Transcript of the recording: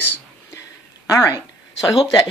All right, so I hope that